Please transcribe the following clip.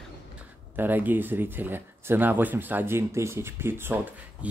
Дорогие зрители, цена 81 500.